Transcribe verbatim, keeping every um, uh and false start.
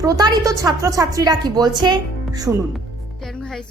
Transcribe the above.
প্রতারিত ছাত্রছাত্রীরা কি বলছে শুনুন। হাই।